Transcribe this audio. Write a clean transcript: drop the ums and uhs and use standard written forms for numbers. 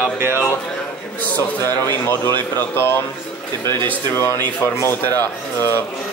Vyráběl softwarové moduly pro to, ty byly distribuované formou teda.